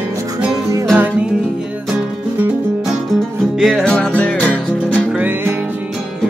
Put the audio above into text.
Who's crazy like me? Yeah. Yeah, who out there is crazy?